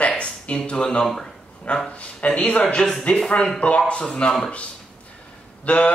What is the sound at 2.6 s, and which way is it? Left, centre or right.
A man's voice, centre.